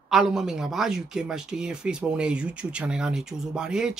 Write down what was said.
အားလုံးပဲမင်္ဂလာပါ။ UK Match Day ရဲ့ Facebook နဲ့ YouTube Channel ကနေကြိုဆိုပါရစေ။